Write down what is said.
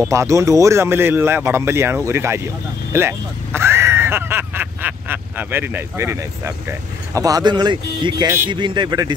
അപ്പൊ അതുകൊണ്ട് ഓര് തമ്മിലുള്ള വടംവലിയാണ് ഒരു കാര്യം അല്ലേ? Very nice, very nice. Okay, അപ്പോൾ അത് നിങ്ങൾ ഈ KSEBന്റെ ഇവിടെ.